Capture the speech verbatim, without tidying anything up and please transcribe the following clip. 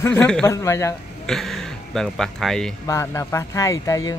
ប៉ុន្តែយ៉ាង ដឹងប៉ះថៃ បាទនៅប៉ះថៃតែយើង។